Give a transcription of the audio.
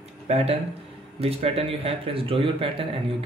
Pattern, which pattern you have, friends, draw your pattern and you